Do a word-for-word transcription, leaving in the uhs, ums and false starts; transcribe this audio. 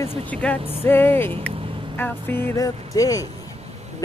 What you got to say? Outfit of the day.